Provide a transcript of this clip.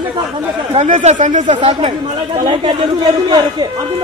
Sanjay sir, Sanjay sir साथ में। रुकिए रुकिए रुकिए।